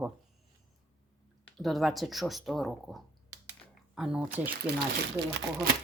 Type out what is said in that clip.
До 26-го року. А ну, цей шпінатик до якого?